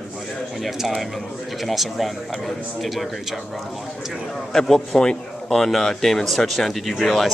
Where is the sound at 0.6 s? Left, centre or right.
Centre.